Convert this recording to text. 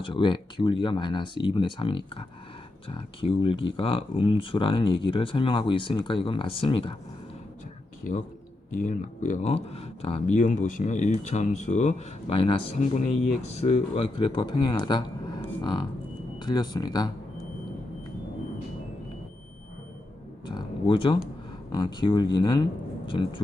왜? 기울기가 마이너스 2분의 3이니까. 자, 기울기가 음수라는 얘기를 설명하고 있으니까 이건 맞습니다. 자, 기역, 니은 맞고요. 자, 미음 보시면 1차함수 마이너스 3분의 2x와 그래프가 평행하다. 아, 틀렸습니다. 자, 뭐죠? 기울기는 지금